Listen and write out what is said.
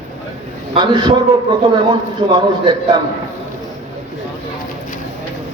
আমি সর্বপ্রথম এমন কিছু মানুষ দেখতাম।